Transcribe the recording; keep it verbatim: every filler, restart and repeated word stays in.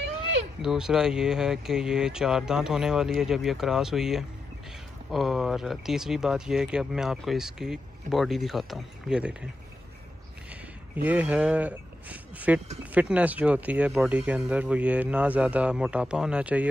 दूसरा ये है कि ये चार दांत होने वाली है जब ये क्रॉस हुई है। और तीसरी बात यह है कि अब मैं आपको इसकी बॉडी दिखाता हूँ। ये देखें, ये है फिट फिटनेस जो होती है बॉडी के अंदर, वो ये ना ज़्यादा मोटापा होना चाहिए।